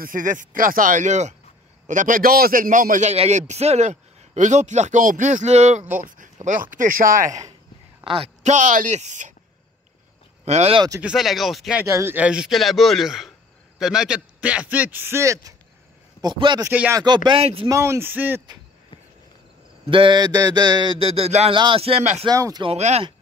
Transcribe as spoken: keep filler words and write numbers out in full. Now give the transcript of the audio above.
Ces crosseurs-là. Après gazer le monde, moi, j'ai ça, là. Eux autres, leurs complices, là, bon, ça va leur coûter cher. En calice. Mais là, tu sais ça, la grosse craque jusque là-bas, là. Tellement qu'il y a de trafic ici. Pourquoi? Parce qu'il y a encore bien du monde ici. De, de, de, de, de, dans l'ancien maçon, tu comprends?